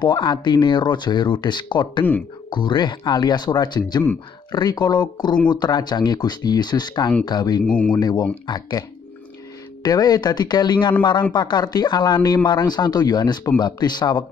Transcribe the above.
Atine Raja Herodes kodheng, gureh alias ora jenjem rikala krungu trajange Gusti Yesus kang gawe ngungune wong akeh. Dheweke dadi kelingan marang pakarti alane marang Santo Yohanes Pembaptis.